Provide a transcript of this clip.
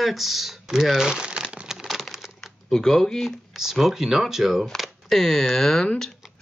X. We have Bulgogi, Smoky Nacho, and